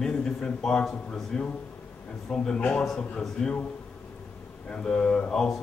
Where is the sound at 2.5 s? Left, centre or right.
Left.